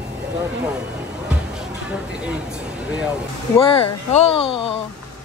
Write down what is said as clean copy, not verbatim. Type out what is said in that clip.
Purple. 38 real. Where? Oh.